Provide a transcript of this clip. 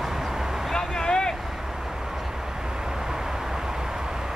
Gracias.